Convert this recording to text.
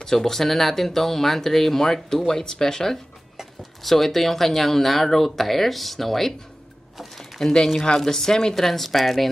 So buksan na natin tong Manta Ray Mark II White Special. So ito yung kanyang narrow tires na white. And then you have the semi-transparent.